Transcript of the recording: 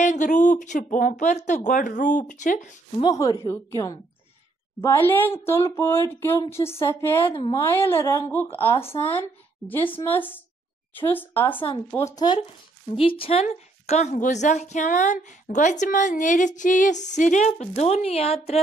روٗپ چھِ پونپر تہٕ گۄڈٕ روٗپ چھِ موٚہُر ہیوٗ کیوٚم۔ بالینگ تُلہٕ پٲٹھۍ کیوٚم چھُ سفید مایل رنٛگُک آسان۔ جِسمَس چھُس آسان پوٚتھُر۔ یہِ چھَنہٕ کانٛہہ غذا کھٮ۪وان۔ گۄژِ منٛز نیٖرِتھ چھِ یہِ صرف 2 یا 3۔